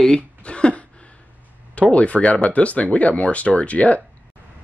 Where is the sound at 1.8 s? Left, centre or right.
Left.